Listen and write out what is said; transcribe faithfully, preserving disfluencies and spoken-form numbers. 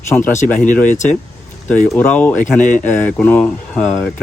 সন্ত্রাসী বাহিনী রয়েছে। তো এই ওরাও এখানে আহ, কোনো আহ,